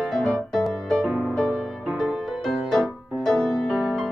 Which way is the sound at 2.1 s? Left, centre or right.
Centre.